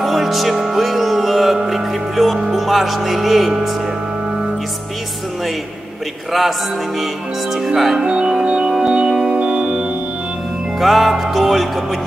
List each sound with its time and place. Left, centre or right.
0.0 s music: centre
2.4 s speech: centre
7.5 s music: centre
8.0 s organ: centre
9.4 s music: centre
10.8 s music: centre